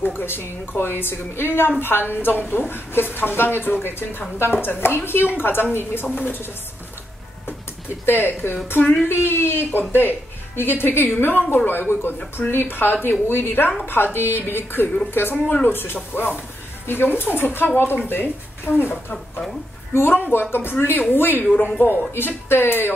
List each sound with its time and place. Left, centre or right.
0.0 s speech: left
6.1 s speech: left
8.0 s speech: left
20.8 s speech: left
21.1 s speech: left